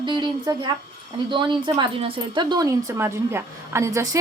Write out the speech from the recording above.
1.5 inch घ्या आणि 2 inch margin असेल तर 2 इंच मार्जिन घ्या. आणि जसे